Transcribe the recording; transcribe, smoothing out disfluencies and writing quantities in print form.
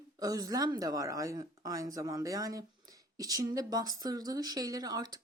Özlem de var aynı zamanda. Yani içinde bastırdığı şeyleri artık